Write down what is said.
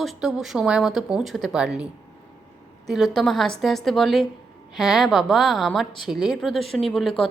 তবু সময় মতো পৌঁছতে পারলি। তিলোত্তমা হাসতে হাসতে বলে, হ্যাঁ বাবা, আমার ছেলের প্রদর্শনী বলে কথা।